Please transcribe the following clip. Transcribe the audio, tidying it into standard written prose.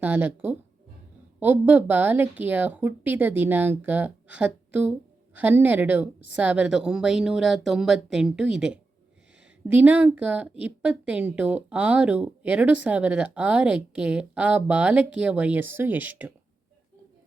4. ಒಬ್ಬ ಬಾಲಕಿಯ ಹುಟ್ಟಿದ ದಿನಾಂಕ 10-12-1998 ಇದೆ. ದಿನಾಂಕ 28-6-2006ಕ್ಕೆ ಆ ಬಾಲಕಿಯ ವಯಸ್ಸು ಎಷ್ಟು?